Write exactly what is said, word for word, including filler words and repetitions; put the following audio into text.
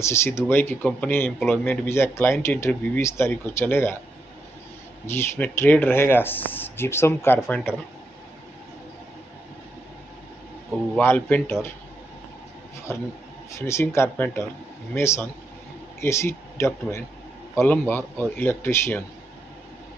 C Dubai की company, employment visa, client interview बीस तारीख को चलेगा, जिसमें ट्रेड रहेगा gypsum carpenter, wall painter, finishing carpenter, mason, A C ductman, plumber और इलेक्ट्रीशियन।